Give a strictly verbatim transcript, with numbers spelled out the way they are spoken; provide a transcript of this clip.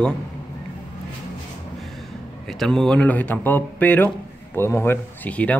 Están muy buenos los estampados, pero podemos ver si giramos.